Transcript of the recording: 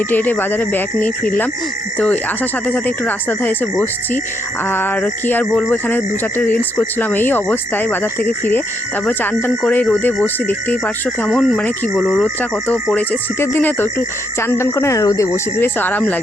হেঁটে হেঁটে বাজারে ব্যাগ নিয়ে ফিরলাম। তো আসার সাথে সাথে একটু রাস্তা ধারে এসে বসছি। আর কি আর বলবো, এখানে দু চারটে রিলস করছিলাম এই অবস্থায় বাজার থেকে ফিরে। তারপর চান টান করে রোদে বসছি, দেখতেই পারছো কেমন মানে কি বলবো রোদটা কত পড়েছে। শীতের দিনে তো একটু চান টান করে না রোদে বসি, বেশ আরাম লাগে।